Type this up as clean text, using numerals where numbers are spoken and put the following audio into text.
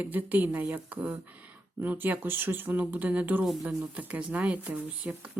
Як дитина, як ну, от якось щось воно буде недороблено таке, знаєте, ось як.